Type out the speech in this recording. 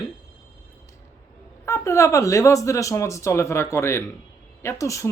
আপনারা আবার লেবাস ধরে সমাজে চলাফেরা করেন, এত সুন্দর।